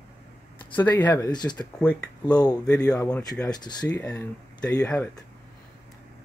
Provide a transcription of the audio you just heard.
So there you have it. It's just a quick little video I wanted you guys to see, and there you have it.